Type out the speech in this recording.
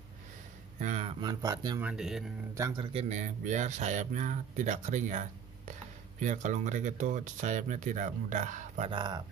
Nah, manfaatnya mandiin jangkrik ini biar sayapnya tidak kering ya, biar kalau ngerik itu sayapnya tidak mudah pada.